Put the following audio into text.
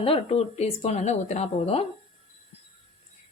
வந்து ஒரு 2 டீஸ்பூன் வந்து ஊற்றினா போதும்.